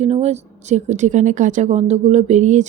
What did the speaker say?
নেবো, যেখানে কাঁচা গন্ধগুলো বেরিয়ে।